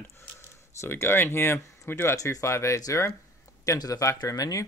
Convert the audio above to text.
So we go in here, we do our 2580, get into the factory menu.